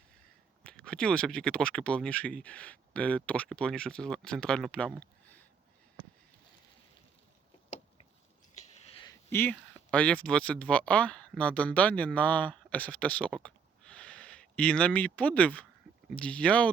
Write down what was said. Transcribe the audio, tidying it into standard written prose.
Хотілося б тільки трошки плавнішу центральну пляму. І AF22A на Дандані на SFT-40. І на мій подив, я